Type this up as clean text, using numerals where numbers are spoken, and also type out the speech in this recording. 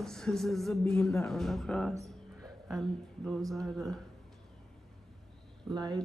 This is the beam that run across, and those are the lights.